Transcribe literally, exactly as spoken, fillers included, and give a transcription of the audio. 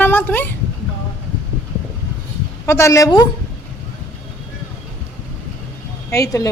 মা তুমি? কোথায় লেবু? এই তো লেবু।